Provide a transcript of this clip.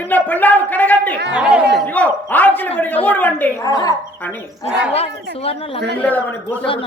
చిన్న పిల్లలు కడగండి, ఇగో ఆకిలి పడిగా ఊడవండి అని పిల్లల గోస.